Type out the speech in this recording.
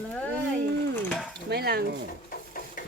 Maiv laangh.